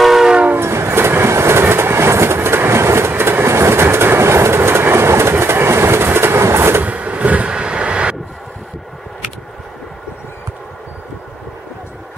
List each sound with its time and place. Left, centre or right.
0.0 s train: centre
0.6 s train: right
6.8 s vehicle: right